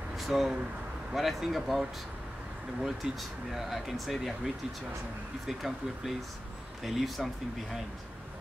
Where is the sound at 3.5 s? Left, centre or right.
Centre.